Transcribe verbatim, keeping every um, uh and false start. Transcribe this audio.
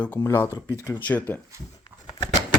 Акумулятор підключити.